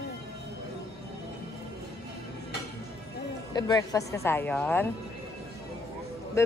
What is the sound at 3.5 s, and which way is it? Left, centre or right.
Speech, centre.